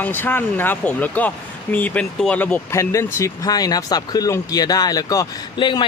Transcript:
งก์ชันนะครับผมแล้วก็มีเป็นตัวระบบ Paddle Shift ให้นะครับ สับขึ้นลงเกียร์ได้ แล้วก็เลขไม